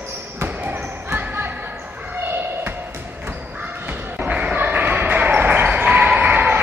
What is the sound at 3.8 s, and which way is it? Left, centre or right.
Slam, right.